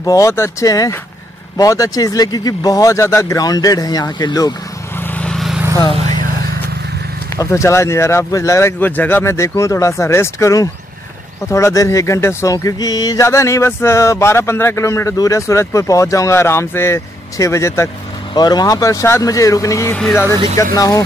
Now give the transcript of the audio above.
बहुत अच्छे हैं, बहुत अच्छे इसलिए क्योंकि बहुत ज़्यादा ग्राउंडेड हैं यहाँ के लोग। हाँ यार, अब तो चला नहीं जा रहा। आपको लग रहा है कि कोई जगह मैं देखूँ, थोड़ा सा रेस्ट करूँ और थोड़ा देर 1 घंटे सोऊं, क्योंकि ज़्यादा नहीं, बस 12-15 किलोमीटर दूर है सूरजपुर, पहुँच जाऊँगा आराम से 6 बजे तक। और वहाँ पर शायद मुझे रुकने की इतनी ज़्यादा दिक्कत ना हो।